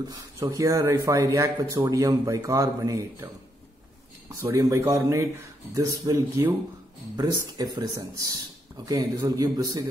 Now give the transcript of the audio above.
So here if I react with sodium bicarbonate, this will give brisk efflorescence. Okay, this will give brisk.